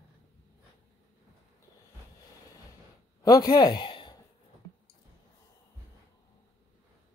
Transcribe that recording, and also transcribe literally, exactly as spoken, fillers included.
Okay.